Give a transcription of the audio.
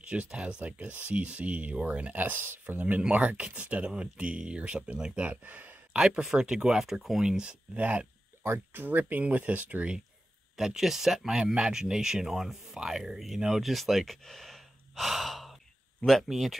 Just has like a CC or an S for the Mintmark instead of a D or something like that. I prefer to go after coins that are dripping with history, that just set my imagination on fire, you know, just like let me